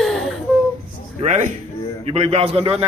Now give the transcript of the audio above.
You ready? Yeah. You believe God's going to do it now?